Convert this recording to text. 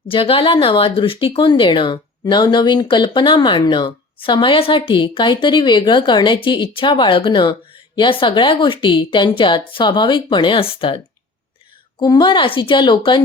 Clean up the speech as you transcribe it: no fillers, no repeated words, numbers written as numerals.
जगाला नवा दृष्टिकोन देणं, नवनवीन कल्पना मांडणं, समाजासाठी काहीतरी वेगळं करण्याची इच्छा बाळगणं या सगळ्या गोष्टी त्यांच्यात स्वाभाविकपणे असतात. कुंभ राशीच्या लोकांची.